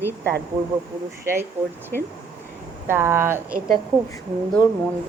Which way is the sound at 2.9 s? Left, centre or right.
Centre.